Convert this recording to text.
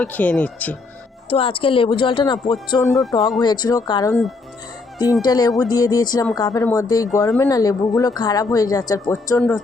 খেয়ে নিচ্ছি। তো আজকে লেবু জলটা না প্রচণ্ড টক হয়েছিল, কারণ 3টে লেবু দিয়ে দিয়েছিলাম কাপের মধ্যে। এই গরমে না লেবুগুলো খারাপ হয়ে যাচ্ছে আর প্রচণ্ড।